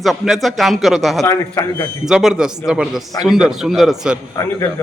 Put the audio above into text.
जपण्याचं काम करत आहात. स्थानिक. जबरदस्त, जबरदस्त, सुंदर, सुंदरच सर. स्थानिक.